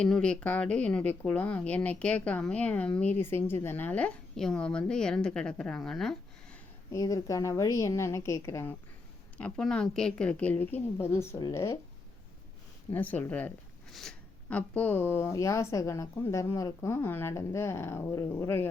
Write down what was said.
என்னுடைய காடு, என்னுடைய குளம், என்னை கேட்காம மீறி செஞ்சதுனால இவங்க வந்து இறந்து கிடக்குறாங்கன்னா இதற்கான வழி என்னன்னு கேட்குறாங்க. அப்போ நான் கேட்குற கேள்விக்கு நீ பதில் சொல்லு என்ன சொல்கிறாரு. அப்போது யாசகனுக்கும் தர்மருக்கும் நடந்த ஒரு.